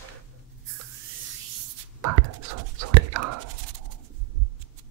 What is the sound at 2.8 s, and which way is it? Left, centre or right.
Whispering, right.